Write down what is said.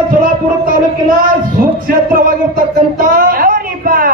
ಸೋಲಾಪುರ ತಾಲೂಕಿನ ಸುಕ್ಷೇತ್ರವಾಗಿರ್ತಕ್ಕಂಥ. ಯಾವರಿಪ್ಪ?